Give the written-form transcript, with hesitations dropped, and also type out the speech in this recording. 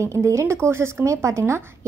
இந்த இரண்டு கோர்சஸ்க்குமே பார்த்தீங்கன்னா.